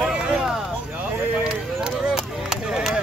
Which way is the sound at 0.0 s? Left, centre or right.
Centre.